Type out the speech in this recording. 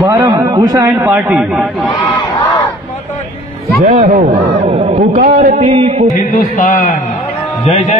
शुभारंभ Usha and party. जय हो पुकारती हिंदुस्तान, जय जय।